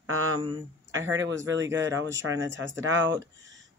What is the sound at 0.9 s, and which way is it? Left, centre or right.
Speech, right.